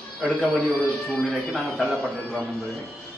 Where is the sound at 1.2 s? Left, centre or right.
Centre.